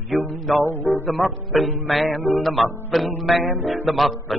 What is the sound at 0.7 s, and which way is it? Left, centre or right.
Speech, left.